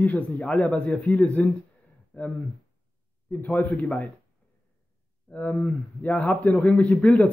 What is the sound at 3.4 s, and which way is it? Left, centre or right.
Speech, left.